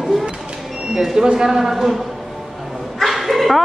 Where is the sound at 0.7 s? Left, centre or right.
Centre.